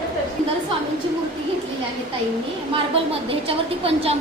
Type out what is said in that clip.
सुंदर स्वामींची मूर्ती घेतलेली आहे ताईंनी मार्बलमध्ये. ह्याच्यावरती पंचामृत.